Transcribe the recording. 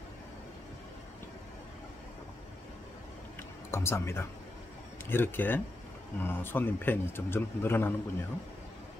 감사합니다. 이렇게 손님 팬이 점점 늘어나는군요.